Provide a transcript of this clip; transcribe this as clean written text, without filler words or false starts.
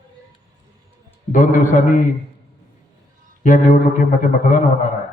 2 दिवसांनी या निवडणुकीमध्ये मतदान होणार आहे.